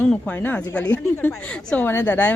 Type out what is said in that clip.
নোখোৱাই না আজিকালি। চ' মানে দাদাই।